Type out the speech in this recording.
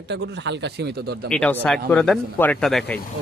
একটা গরুর হালকা সীমিত দরদাম। এটাও সাইড করে দেন, পরেরটা দেখাই।